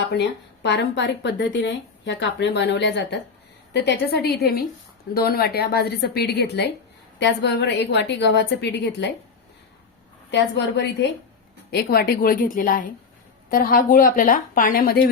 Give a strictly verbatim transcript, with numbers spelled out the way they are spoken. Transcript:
कापण्या पारंपरिक पद्धतीने ह्या कापण्या बनवल्या जातात. तर त्याच्यासाठी इथे मी दोन वाट्या बाजरीचं पीठ घेतलंय, त्याचबरोबर एक वाटी गव्हाचं पीठ घेतलंय, त्याचबरोबर इथे एक वाटी गुळ घेतलेला आहे. तर हा गुळ आपल्याला पाण्यामध्ये.